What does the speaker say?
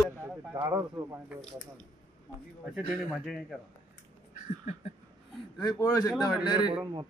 झाडार सुद्दां पांय दवरपाचो ना अशें तेणी म्हाजें हें केलां. तुमी पळोवंक शकता म्हटल्यार. पडोन.